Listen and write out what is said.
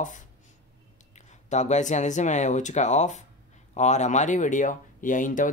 तो आप गाइस यहाँ से मैं हो चुका है ऑफ और हमारी वीडियो यहीं तक।